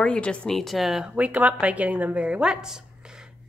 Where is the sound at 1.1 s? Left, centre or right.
Right.